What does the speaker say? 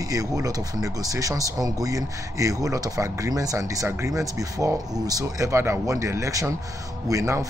A whole lot of negotiations ongoing, a whole lot of agreements and disagreements before whosoever that won the election will now.